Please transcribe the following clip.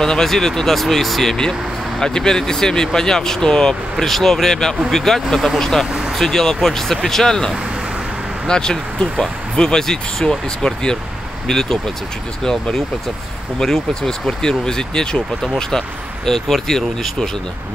Понавозили туда свои семьи. А теперь эти семьи, поняв, что пришло время убегать, потому что все дело кончится печально, начали тупо вывозить все из квартир мелитопольцев. Чуть не сказал мариупольцев. У мариупольцев из квартиры увозить нечего, потому что квартиры уничтожены.